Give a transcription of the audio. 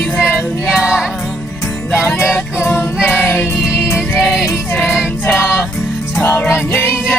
သမျှ နာဂတ်ကိုမဲ့ ဤတိတ်ချမ်းသာ ထာဝရငြိမ်းချ